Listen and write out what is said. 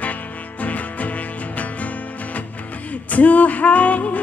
Too high.